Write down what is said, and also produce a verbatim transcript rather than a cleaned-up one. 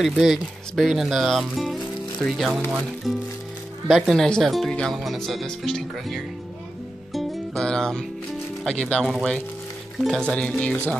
Pretty big. It's bigger than the um, three gallon one. Back then I used to have a three gallon one inside this fish tank right here. But um, I gave that one away because I didn't use um,